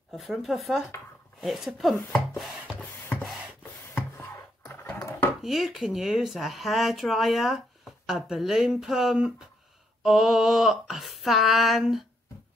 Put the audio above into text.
Huffer and Puffer, it's a pump. You can use a hairdryer, a balloon pump, or a fan.